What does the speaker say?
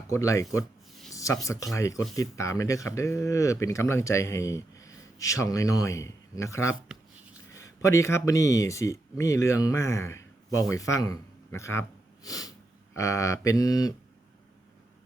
กดไลค์กด Subscribe กดติดตามเลยเด้อครับเด้อเป็นกำลังใจให้ ช่องน้อยๆนะครับ พอดีครับวันนี้สิมีเรื่องมาเว้าให้ฟังนะครับ เป็น